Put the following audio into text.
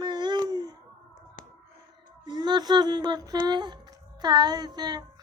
নতুন বছরে তাই।